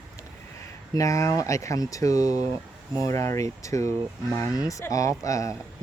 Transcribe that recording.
Now I come to Morarit to monks of